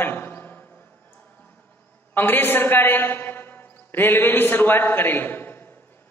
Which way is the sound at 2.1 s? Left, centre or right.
Left.